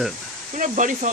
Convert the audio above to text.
You know, Buddy felt.